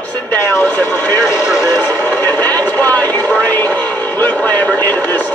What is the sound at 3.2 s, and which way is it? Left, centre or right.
Speech, left.